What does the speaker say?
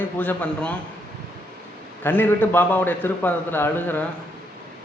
பூஜை பண்ணுறோம், கண்ணீர் விட்டு பாபாவுடைய திருப்பாதத்தில் அழுகிறோம்.